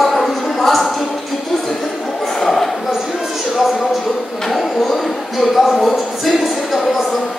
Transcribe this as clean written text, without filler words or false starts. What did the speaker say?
No máximo, que eu tenho certeza que vou passar. Imagina você chegar ao final de ano com o nono ano e oitavo ano, 100% de aprovação.